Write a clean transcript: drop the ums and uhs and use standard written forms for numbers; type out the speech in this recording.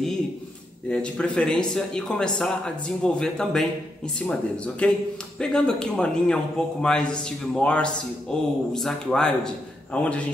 De preferência, e começar a desenvolver também em cima deles, ok? Pegando aqui uma linha um pouco mais Steve Morse ou Zakk Wylde, aonde a gente